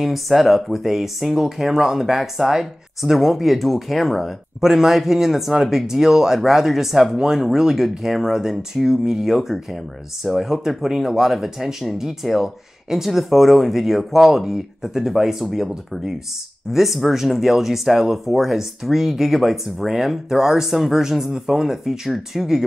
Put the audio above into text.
Setup with a single camera on the back side, so there won't be a dual camera. But in my opinion, that's not a big deal. I'd rather just have one really good camera than two mediocre cameras. So I hope they're putting a lot of attention and detail into the photo and video quality that the device will be able to produce. This version of the LG Stylo 4 has 3 gigabytes of RAM. There are some versions of the phone that feature 2 GB.